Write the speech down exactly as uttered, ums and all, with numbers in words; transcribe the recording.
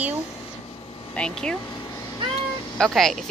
You. Thank you. Okay, if